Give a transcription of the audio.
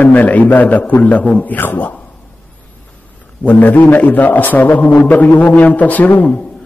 أن العباد كلهم إخوة، والذين إذا أصابهم البغي هم ينتصرون.